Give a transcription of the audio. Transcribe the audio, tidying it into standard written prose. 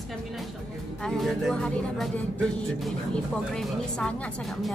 Kami lah, insyaAllah. 2 hari dah berada di PMFI. Program ini sangat-sangat menarik.